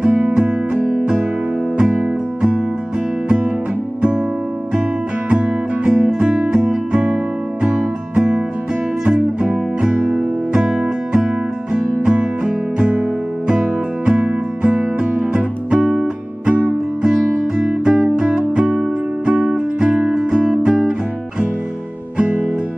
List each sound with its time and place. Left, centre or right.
0.2 s music: centre
1.8 s music: right
5.3 s music: right
12.0 s music: right
14.0 s music: right
18.2 s music: right
18.7 s music: right
19.4 s music: centre
20.4 s guitar: right